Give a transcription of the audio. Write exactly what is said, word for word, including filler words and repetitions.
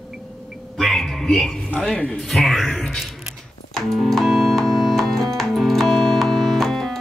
Round one. I think I could. Fight!